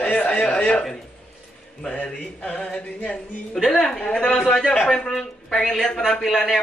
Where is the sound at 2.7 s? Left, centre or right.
Left.